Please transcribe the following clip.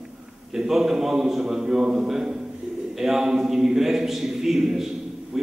Και τότε μόνον, σεβασμιότατε, εάν οι μικρές ψηφίδες που